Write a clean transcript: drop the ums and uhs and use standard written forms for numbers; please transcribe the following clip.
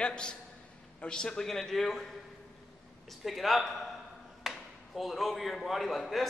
Hips. And what you're simply going to do is pick it up, hold it over your body like this.